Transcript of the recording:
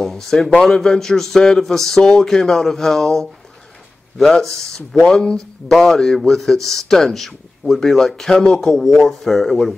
St. Bonaventure said if a soul came out of hell, that's one body with its stench would be like chemical warfare. It would